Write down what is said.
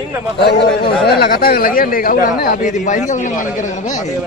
ඔව් ඔව් සර්ලා කතා කරලා කියන්නේ ඒක අවුලක් නෑ. අපි ඉතින් බයිසිකල් නම් අයින් කරගෙන බෑ.